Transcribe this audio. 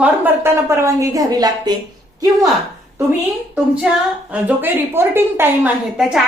Form भरताना परवानगी घ्यावी लागते किंवा तुम्ही तुमच्या जो काही रिपोर्टिंग टाइम आहे त्याच्या.